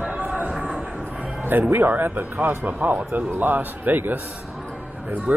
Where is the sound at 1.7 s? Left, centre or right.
Right.